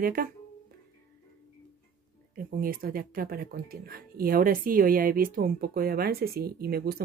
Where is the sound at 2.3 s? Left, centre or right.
Right.